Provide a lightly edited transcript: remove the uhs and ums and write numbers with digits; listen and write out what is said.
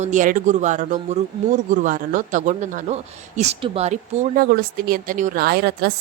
ಒಂದು 2 ಗುರುವಾರನೋ 3 ಗುರುವಾರನೋ ತಗೊಂಡು ನಾನು ಇಷ್ಟು ಬಾರಿ ಪೂರ್ಣಗೊಳಿಸ್ತೀನಿ ಅಂತ ನೀವು ರಾಯರ ಹತ್ರ.